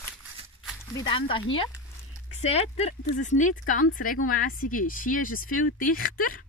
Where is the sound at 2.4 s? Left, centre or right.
Centre.